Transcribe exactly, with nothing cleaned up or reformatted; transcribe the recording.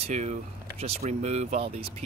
To just remove all these pieces.